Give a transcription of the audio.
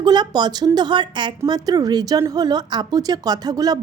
গুলা পছন্দ হওয়ার একমাত্র রিজন হলো আপু যে কথাগুলো।